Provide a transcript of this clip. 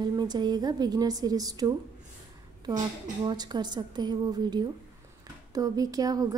में जाइएगा, beginner series 2, तो आप वॉच कर सकते हैं वो वीडियो। तो अभी क्या होगा,